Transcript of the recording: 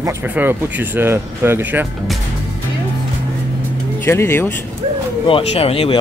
Much prefer a butcher's burger, Sharon. Jellied eels. Right, Sharon, here we